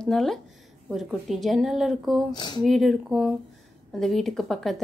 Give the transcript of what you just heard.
அதனால ஒரு குட்டி ஜன்னல் இருக்கும், வீடு இருக்கும். அந்த வீட்டுக்கு பக்கத்தில்.